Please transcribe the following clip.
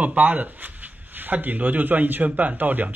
么8的，它顶多就转1圈半到2。